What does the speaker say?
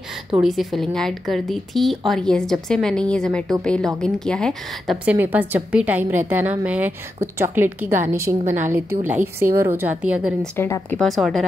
थोड़ी सी filling add कर दी थी। और येस, जब से मैंने ये ज़ोमैटो पे लॉगिन किया है तब से मेरे पास जब भी टाइम रहता है ना, मैं कुछ चॉकलेट की गार्निशिंग बना लेती हूँ। लाइफ सेवर हो जाती है अगर इंस्टेंट आपके पास ऑर्डर।